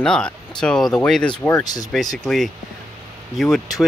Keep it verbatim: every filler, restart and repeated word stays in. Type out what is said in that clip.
Not. So the way this works is basically you would twist.